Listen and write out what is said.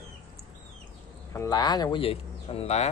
Hành lá nha quý vị, hành lá.